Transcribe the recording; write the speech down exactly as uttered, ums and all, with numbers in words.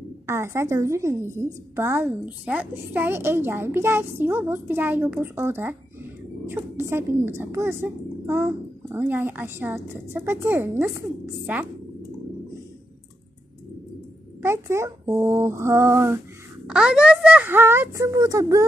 Arkadaşlar gördüğünüz gibi bağırmış ya. Üç tane ev yani. Bir tanesi Roblox, bir tane Roblox orada. Çok güzel bir mutfak. Burası oh, oh, yani aşağı tıtı. Bakın nasıl güzel. Bakın. Oha. Arası hayatım burada.